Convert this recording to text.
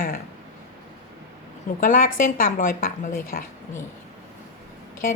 หนูก็ลากเส้นตามรอยปะมาเลยค่ะ นี่ แค่